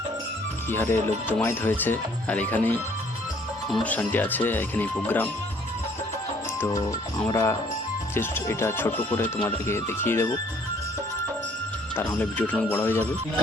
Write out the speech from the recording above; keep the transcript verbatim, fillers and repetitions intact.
কী হারে লোক জমায়েত হয়েছে। আর এখানেই অনুষ্ঠানটি আছে, এখানেই প্রোগ্রাম। তো আমরা জাস্ট এটা ছোট করে তোমাদেরকে দেখিয়ে দেবো, তার হলে ভিডিওটা অনেক বড় হয়ে যাবে।